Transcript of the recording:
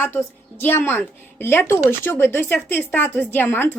Статус діамант. Для того, щоб досягти статус діамант,